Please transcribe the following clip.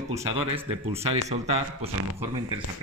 Pulsadores, de pulsar y soltar, pues a lo mejor me interesa.